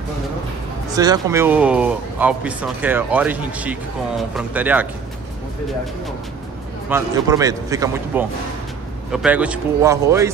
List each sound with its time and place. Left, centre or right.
0.8 s speech: centre
6.9 s a man's voice: centre